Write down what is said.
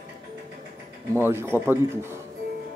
Moi, j'y crois pas du tout.